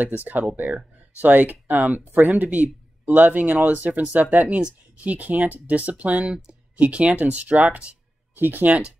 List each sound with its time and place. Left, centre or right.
0.2 s speech: right
6.2 s speech: centre
8.4 s speech: right